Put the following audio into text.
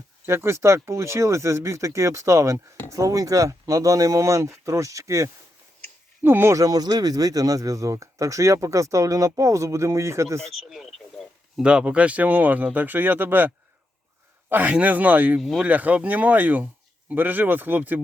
Якось так вийшло, збіг такий обставин. Славунька на даний момент трошечки, ну, може можливість вийти на зв'язок. Так що я поки ставлю на паузу, будемо їхати. Поки що можна, да. Да, поки ще можна. Так що я тебе, ай, не знаю, бляха, обнімаю. Бережи вас, хлопці.